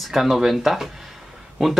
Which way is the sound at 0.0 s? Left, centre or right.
Centre.